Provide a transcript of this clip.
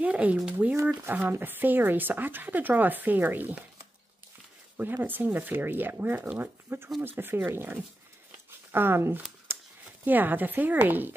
Did a weird fairy. So I tried to draw a fairy. We haven't seen the fairy yet. Which one was the fairy in? Yeah, the fairy.